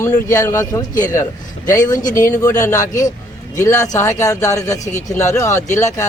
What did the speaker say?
చేరినారు. దయ ఉంచి నేను కూడా నాకు జిల్లా సహకార కార్యదర్శికి ఇచ్చినారు. ఆ జిల్లా.